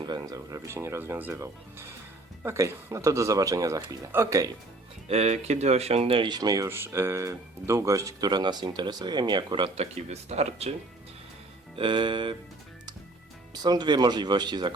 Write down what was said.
Węzeł, żeby się nie rozwiązywał. Ok, no to do zobaczenia za chwilę. Ok, kiedy osiągnęliśmy już długość, która nas interesuje, mi akurat taki wystarczy. Są dwie możliwości.